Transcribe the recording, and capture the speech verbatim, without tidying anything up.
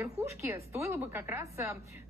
Верхушке стоило бы как раз.